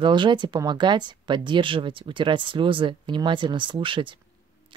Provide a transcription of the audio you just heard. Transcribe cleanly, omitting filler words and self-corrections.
Продолжайте помогать, поддерживать, утирать слезы, внимательно слушать.